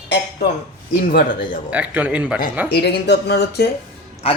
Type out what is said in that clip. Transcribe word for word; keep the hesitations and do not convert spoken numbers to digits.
এক টন ইনভার্টারে যাব। এক টন ইনভার্টার না? হ্যাঁ, এটা কিন্তু আপনার হচ্ছে।